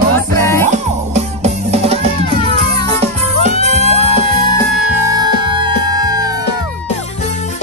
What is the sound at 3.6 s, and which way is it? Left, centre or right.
Music, centre.